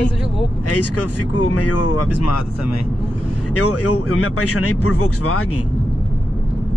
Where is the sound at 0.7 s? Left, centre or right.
Left.